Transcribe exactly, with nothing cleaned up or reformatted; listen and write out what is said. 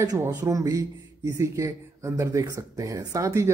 Washroom भी इसी के अंदर देख सकते हैं। साथ ही।